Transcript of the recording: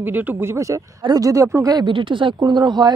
ভিডিঅ'টো বুজি পাইছে। আৰু যদি আপোনালোকে এই ভিডিঅ'টো চাই কোনো ধৰণৰ সহায়।